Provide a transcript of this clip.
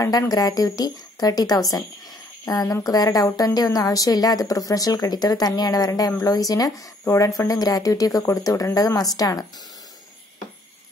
And gratuity 30,000. നമുക്ക് വേറെ ഡൗട്ടിന്റെ ഒന്നും ആവശ്യമില്ല. അത് പ്രിഫറൻഷ്യൽ ക്രെഡിറ്റർ തന്നെയാണ് വരേണ്ടത്. എംപ്ലോയീസിന് പ്രോവിഡന്റ് ഫണ്ടും ഗ്രാറ്റുവിറ്റിയും ഒക്കെ കൊടുത്തു വിടേണ്ടത് മസ്റ്റാണ്.